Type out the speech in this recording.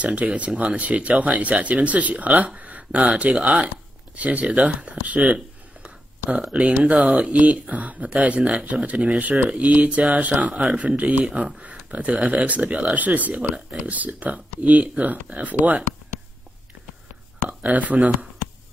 像这个情况呢，去交换一下积分次序。好了，那这个 i 先写的它是0到1啊，把它带进来是吧？这里面是1加上1/2啊，把这个 f(x) 的表达式写过来，x 到1是吧？fy 好，f 呢？